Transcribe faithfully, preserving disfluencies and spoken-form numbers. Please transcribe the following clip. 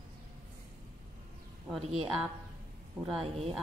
और ये आप पूरा ये।